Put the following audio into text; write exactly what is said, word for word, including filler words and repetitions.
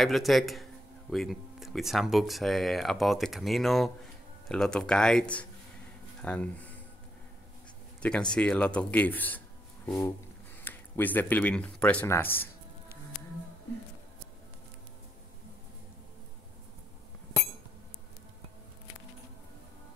Bibliothek with, with some books uh, about the Camino, a lot of guides, and you can see a lot of gifts who with the pilgrim present us.